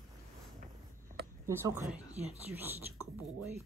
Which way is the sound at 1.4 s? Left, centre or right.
Centre.